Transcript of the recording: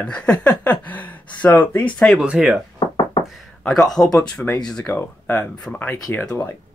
So these tables here, I got a whole bunch of them ages ago from IKEA. They were like